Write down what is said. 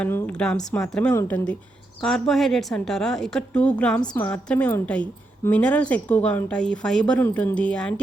Grams మాత్రమే ఉంటుంది. Carbohydrates అంటారా, ఇక 2 గ్రామ్స్ మాత్రమే ఉంటాయి. మినరల్స్ ఎక్కువగా ఉంటాయి, ఫైబర్ ఉంటుంది, యాంటీ